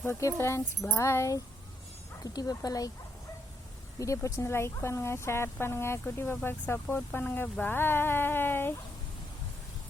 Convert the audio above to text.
Okay friends, பாய். குட்டி பாப்பா like, video பிடிச்சிருந்தா லைக் பண்ணுங்கள், ஷேர் பண்ணுங்கள், குட்டி பாப்பாவுக்கு சப்போர்ட் பண்ணுங்கள். பாய்.